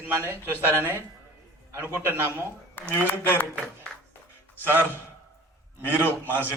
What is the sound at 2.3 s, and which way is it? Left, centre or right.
Speech, left.